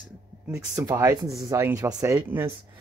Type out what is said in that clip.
Nichts zum Verheizen, das ist eigentlich was Seltenes.